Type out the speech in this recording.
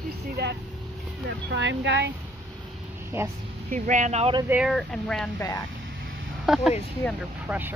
You see that Prime guy? Yes. He ran out of there and ran back. Boy, is he under pressure.